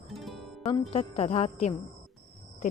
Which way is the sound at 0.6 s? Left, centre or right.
Left.